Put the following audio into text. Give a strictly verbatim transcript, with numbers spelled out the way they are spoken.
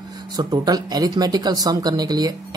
So total arithmetical sum करने के लिए।